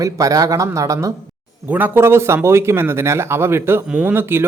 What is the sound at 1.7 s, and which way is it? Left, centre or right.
Speech, right.